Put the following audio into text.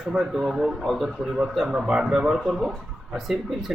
সময় দো এবং অলদোর পরিবর্তে আমরা বাট ব্যবহার করব। আর সিম্পল।